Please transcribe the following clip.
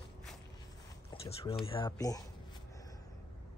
Just really happy.